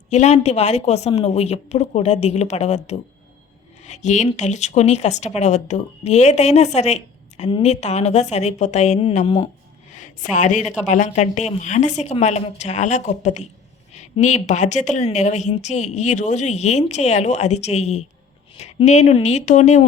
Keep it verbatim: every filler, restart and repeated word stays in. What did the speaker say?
ఇలాంటి వారి కోసం నువ్వు ఎప్పుడు కూడా దిగులు పడవద్దు. ఏం తలుచుకొని కష్టపడవద్దు. ఏదైనా సరే అన్నీ తానుగా సరిపోతాయని నమ్ము. శారీరక బలం కంటే మానసిక బలం చాలా గొప్పది. నీ బాధ్యతలను నిర్వహించి ఈరోజు ఏం చేయాలో అది చెయ్యి. నేను నీతోనే.